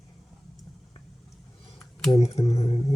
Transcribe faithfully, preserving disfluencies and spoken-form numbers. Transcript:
Вимкнемо.